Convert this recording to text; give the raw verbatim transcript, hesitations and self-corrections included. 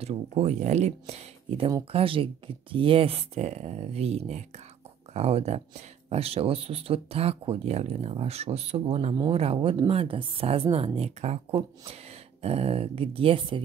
Drugo, jeli, i da mu kaže gdje ste vi nekako, kao da vaše odsustvo tako djeluje na vašu osobu, ona mora odmah da sazna nekako e, gdje se